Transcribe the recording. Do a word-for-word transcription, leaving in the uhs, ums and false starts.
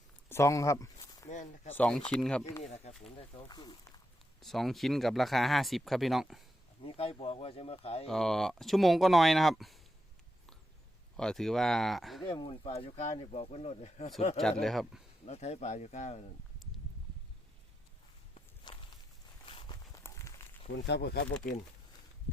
สองครับ แม่นครับ สองชิ้นครับ ที่นี่แหละครับผมได้สองชิ้น สองชิ้นกับราคาห้าสิบครับพี่น้อง มีใครบอกว่าจะมาขาย ก็ชั่วโมงก็น้อยนะครับ ก็ถือว่า มีได้มูลป่าอยู่ข้านี่บอกคนรถ สุดจัดเลยครับ เราใช้ป่าอยู่ข้าคุณครับก็ครับบ่เป็น